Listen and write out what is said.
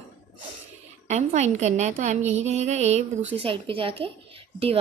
M find करना है तो एम यही रहेगा, ए दूसरी साइड पे जाके।